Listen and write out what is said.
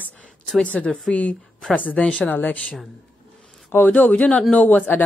2023 presidential election. Although we do not know what